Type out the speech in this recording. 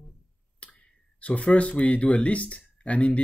So first we do a list, and in